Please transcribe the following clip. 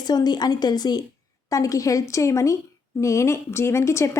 చేస్తోంది అని తెలిసి తనకి హెల్ప్ చేయమని నేనే జీవన్కి చెప్పాను.